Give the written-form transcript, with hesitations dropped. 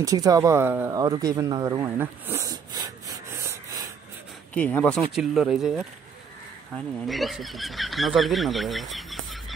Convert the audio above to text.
ठिक छ, अब अरू केही पनि नगरौँ होइन। के यहाँ बसौँ, चिल्लो रहेछ यार। होइन, यहीँ नै बस्छु, ठिक छ, नचल्किनु न त भाइ।